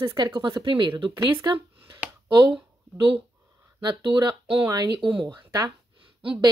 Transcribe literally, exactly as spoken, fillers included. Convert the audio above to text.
Vocês querem que eu faça primeiro, do Kriska ou do Natura Online Humor, tá? Um beijo.